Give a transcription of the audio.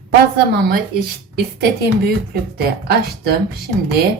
Bazlamamı istediğim büyüklükte açtım. Şimdi